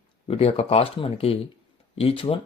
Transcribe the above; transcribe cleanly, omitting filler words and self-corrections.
వీటి యొక్క కాస్ట్ మనకి ఈచ్ వన్.